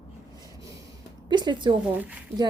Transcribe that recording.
Після цього я